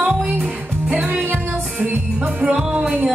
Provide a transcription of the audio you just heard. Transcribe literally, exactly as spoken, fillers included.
Every young girl's dream of growing.